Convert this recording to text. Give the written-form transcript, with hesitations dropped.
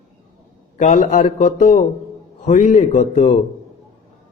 কাল আর কত হইলে গত।